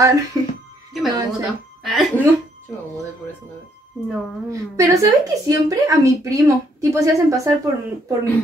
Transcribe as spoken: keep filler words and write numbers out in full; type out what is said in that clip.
Yo me No, mudo. Yo me mudé por eso una vez. No. Pero ¿sabes que siempre a mi primo? Tipo, se hacen pasar por, por mi